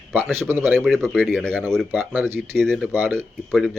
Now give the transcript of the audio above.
Partnership എന്ന് പറയുമ്പോഴേ ഇപ്പോൾ പേടിയാണ്. കാരണം ഒരു പാർട്ട്ണർ ചീറ്റ് ചെയ്തതിന്റെ പാട് ഇപ്പോഴും.